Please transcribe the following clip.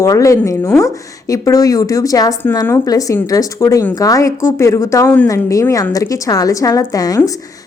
చూడలేదు నేను. ఇప్పుడు యూట్యూబ్ చేస్తున్నాను, ప్లస్ ఇంట్రెస్ట్ కూడా ఇంకా ఎక్కువ పెరుగుతూ ఉందండి. మీ అందరికీ చాలా చాలా thanks.